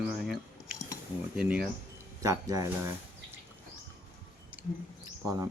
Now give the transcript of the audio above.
อะไรเงี้ย โอ้โหทีนี้ก็จัดใหญ่เลย พอแล้ว